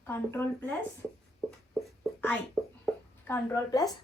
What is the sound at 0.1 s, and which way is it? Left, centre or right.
Speech, centre.